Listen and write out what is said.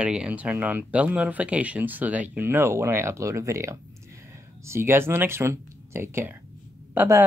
And turn on bell notifications so that you know when I upload a video. See you guys in the next one. Take care. Bye-bye.